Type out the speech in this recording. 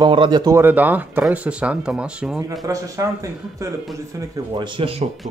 Un radiatore da 360 massimo? Fino a 360 in tutte le posizioni che vuoi, sia sotto.